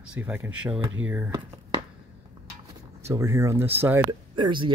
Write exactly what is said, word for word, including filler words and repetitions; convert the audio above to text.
See if I can show it here. It's over here on this side. There's the